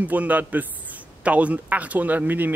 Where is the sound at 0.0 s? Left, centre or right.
Right.